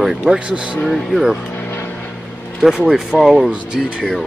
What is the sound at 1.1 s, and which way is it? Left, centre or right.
Speech, centre.